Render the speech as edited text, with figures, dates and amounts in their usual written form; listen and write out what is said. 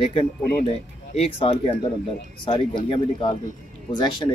लेकिन उन्होंने एक साल के अंदर अंदर सारी गलियां भी निकाल दी, पोजेशन।